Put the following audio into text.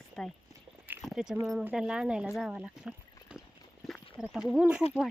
आहे, त्याच्यामुळे मग त्यांना आणायला जावं लागतं. तर आता ऊन खूप वाढ.